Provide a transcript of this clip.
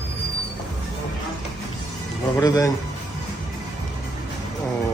Добрий день. О.